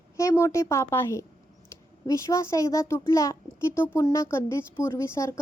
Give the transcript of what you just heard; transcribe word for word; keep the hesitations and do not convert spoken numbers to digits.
हे मोठे पाप आहे. विश्वास एकदा तुटला की तो पुन्हा कधीच पूर्वीसारखा.